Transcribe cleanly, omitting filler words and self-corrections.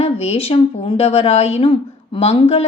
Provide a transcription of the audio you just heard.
வேஷம் பூண்டவராயினும் மங்கள.